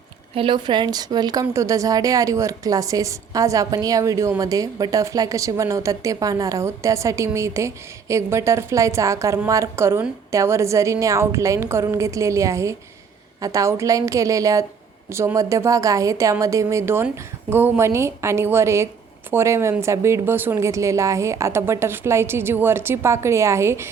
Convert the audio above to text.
Hello friends, welcome to the Zade Aari work classes. आज आपण या व्हिडिओमध्ये बटरफ्लाय कसे बनवतात ते पाहणार आहोत. त्यासाठी मी इथे एक बटरफ्लायचा आकार मार्क करून त्यावर जरीने आउटलाईन करून घेतलेली आहे. आता आउटलाईन केलेल्या जो मध्यभाग आहे त्यामध्ये मी दोन गहूमणी आणि वर एक 4 mmचा बीड बसवून घेतलेला आहे. आता बटरफ्लायची जी वरची पाकळी आहे.